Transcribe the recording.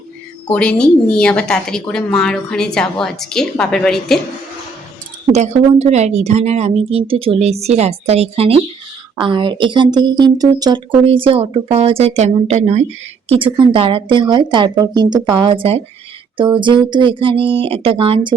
করে নিই, নিয়ে আবার তাড়াতাড়ি করে মার ওখানে যাব আজকে বাপের বাড়িতে। দেখো বন্ধুরা, রিধান আর আমি কিন্তু চলে এসেছি রাস্তার এখানে। আর এখান থেকে কিন্তু চট করেই যে অটো পাওয়া যায় তেমনটা নয়, কিছুক্ষণ দাঁড়াতে হয় তারপর কিন্তু পাওয়া যায়। তো যেহেতু এখানে একটা গান।